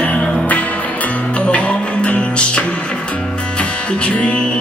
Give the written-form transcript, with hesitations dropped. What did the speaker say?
Along Main Street, the dream.